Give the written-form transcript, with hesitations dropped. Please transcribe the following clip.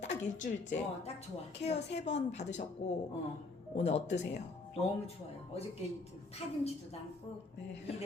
딱 일주일째 딱 좋아. 케어 3번 받으셨고 오늘 어떠세요? 너무 좋아요. 어저께 파김치도 담고. 네.